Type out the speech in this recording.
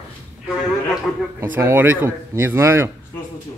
Ассаламу алейкум. Не знаю. Что случилось?